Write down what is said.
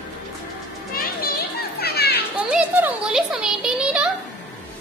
Mummy ये तो रंगोली समेट ही नहीं रहा।